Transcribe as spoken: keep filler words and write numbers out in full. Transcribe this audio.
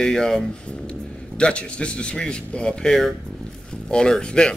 A um, Duchess. This is the sweetest uh, pear on earth. Now,